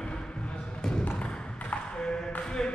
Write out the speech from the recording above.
Nice one. 2-8.